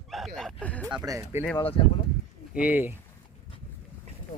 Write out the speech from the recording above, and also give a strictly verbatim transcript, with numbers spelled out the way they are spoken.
આપણે પેલે વાળો છે, બોલો. એ.